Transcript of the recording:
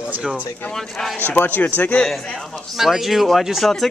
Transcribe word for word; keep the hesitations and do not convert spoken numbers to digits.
Let's go. I wanted to buy She bought you a ticket? Yeah. Why'd you Why'd you sell tickets?